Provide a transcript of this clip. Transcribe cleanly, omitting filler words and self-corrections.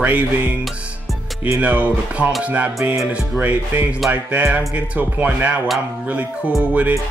Cravings, you know, the pumps not being as great, things like that. I'm getting to a point now where I'm really cool with it.